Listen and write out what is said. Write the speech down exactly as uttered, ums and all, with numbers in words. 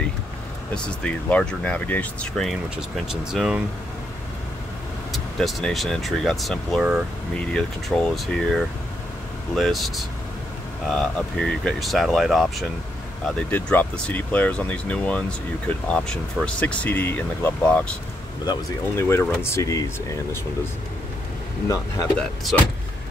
This is the larger navigation screen, which is pinch and zoom. Destination entry got simpler. Media control is here. List. Uh, up here you've got your satellite option. Uh, they did drop the C D players on these new ones. You could option for a six C D in the glove box, but that was the only way to run C Ds, and this one does not have that. So.